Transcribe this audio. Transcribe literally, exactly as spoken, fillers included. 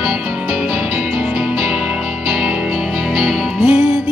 Me